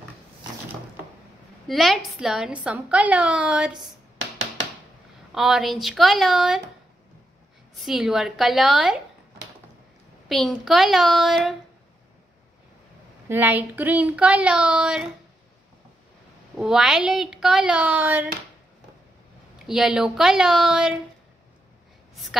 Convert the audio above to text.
Let's learn some colors. Orange color, silver color, pink color, light green color, violet color, yellow color, sky.